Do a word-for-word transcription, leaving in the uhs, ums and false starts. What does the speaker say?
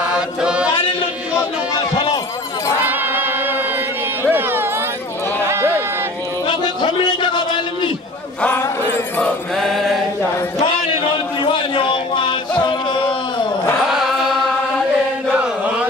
Bali no diwani wa Solo. Bakwikomelejaga balimi. Bali no diwani wa Solo.